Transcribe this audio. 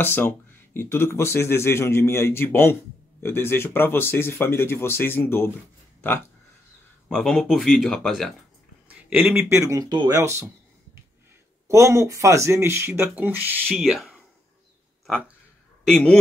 E tudo que vocês desejam de mim aí de bom, eu desejo para vocês e família de vocês em dobro, tá? Mas vamos pro vídeo, rapaziada. Ele me perguntou, Elson, como fazer mexida com chia, tá? Tem